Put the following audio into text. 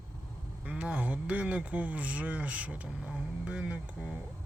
На годиннику вже, що там на годиннику?